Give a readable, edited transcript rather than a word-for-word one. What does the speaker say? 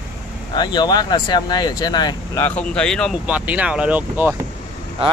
Đấy, nhiều bác là xem ngay ở trên này là không thấy nó mục mặt tí nào là được rồi.